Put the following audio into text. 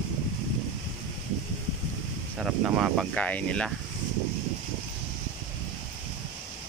Sarap na mga pagkain nila.